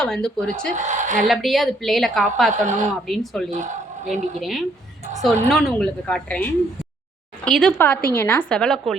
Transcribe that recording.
வந்து பொரித்து நல்லபடியாக அது பிள்ளைகளை காப்பாற்றணும் அப்படின்னு சொல்லி வேண்டிக்கிறேன். ஸோ இன்னொன்று உங்களுக்கு காட்டுறேன். இது பார்த்தீங்கன்னா செவலக்கோழி.